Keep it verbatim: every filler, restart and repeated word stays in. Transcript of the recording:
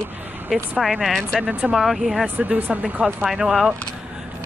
It's finance, and then tomorrow he has to do something called final out.